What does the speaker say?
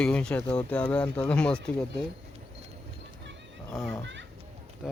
घेऊन शेतावरती आलो आणि त्याला मस्ती करते. हां.